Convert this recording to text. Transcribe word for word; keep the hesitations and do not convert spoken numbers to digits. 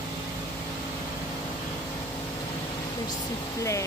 Le soufflé.